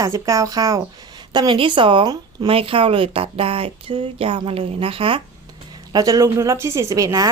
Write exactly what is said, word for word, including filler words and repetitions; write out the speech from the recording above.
สามสิบเก้า เข้า ตำแหน่งที่ สอง ไม่เข้าเลยตัดได้ชื่อยาวมาเลยนะคะ เราจะลงทุนรอบที่ สี่สิบเอ็ด นะ